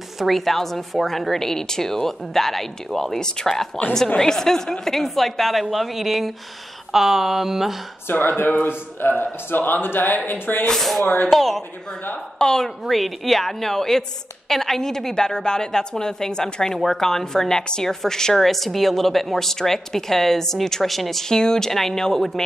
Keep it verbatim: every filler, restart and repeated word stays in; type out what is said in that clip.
three thousand four hundred eighty-two that I do all these triathlons and races and things like that. I love eating. Um, So are those, uh, still on the diet in training, or oh, they get burned off? Oh, Reed, yeah, no, it's, and I need to be better about it. That's one of the things I'm trying to work on for next year for sure, is to be a little bit more strict, because nutrition is huge, and I know it would make